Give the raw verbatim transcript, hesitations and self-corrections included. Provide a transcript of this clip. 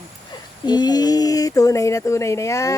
Eee, tunay na tunay na yan.